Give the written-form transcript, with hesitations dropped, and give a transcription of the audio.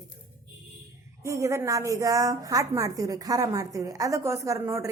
ಈಗ ಇದನ್ನು ನಾವೀಗ ಹಾಟ್ ಮಾಡ್ತೀವಿ ರೀ, ಖಾರ ಮಾಡ್ತೀವಿ ರೀ. ಅದಕ್ಕೋಸ್ಕರ ನೋಡ್ರಿ.